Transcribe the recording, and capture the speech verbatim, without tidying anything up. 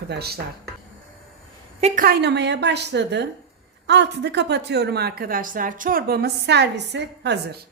Arkadaşlar. Ve kaynamaya başladı. Altını kapatıyorum arkadaşlar. Çorbamız servisi hazır.